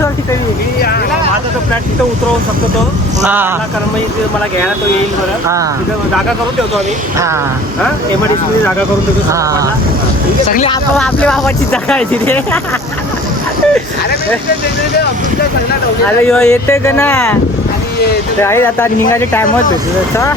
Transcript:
मी माझा तो फ्लॅट तिथं उतरवू शकतो तो. कारण मग इथे मला घ्यायला तो येईल बरं. तिथं जागा करून ठेवतो आम्ही. हा, MIDC मध्ये जागा करून ठेवतो. सगळी आपल्या बाबाची जागा आहे तिथे. अरे यो येते का ना? तर आई आता निघायचे टाइम होत. चला.